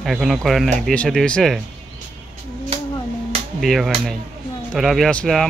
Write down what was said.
এখনো করেন নাই। বিয়ে শাদী হয়েছে? বিয়ে হয় নাই। বিয়ে হয় নাই। তো রাবিয়া আসলাম।